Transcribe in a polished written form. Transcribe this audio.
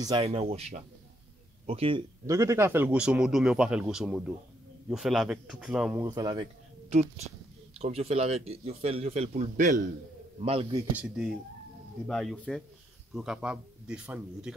Design nan wòch la. Ok, donk yo te ka fè l grosso modo, men yo pa fè l grosso modo. Yo fè l avèk tout lanmou, yo fè l avèk tout, kòmsi yo fè l avèk, yo fè l pou l bèl, malgre ke se de bagay yo fè pou yo kapab defann yo. Yo te.